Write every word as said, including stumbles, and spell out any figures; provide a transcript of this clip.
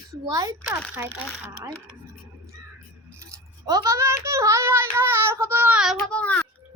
Sual ta khai ta khai. ও বাবা, কি হয় হয় হয়, আর খাবো না, আর খাবো না।